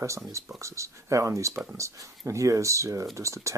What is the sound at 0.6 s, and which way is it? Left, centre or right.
Speech, right.